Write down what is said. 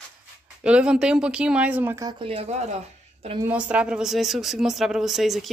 Eu levantei um pouquinho mais o macaco ali agora, ó, pra me mostrar pra vocês, se eu consigo mostrar pra vocês aqui.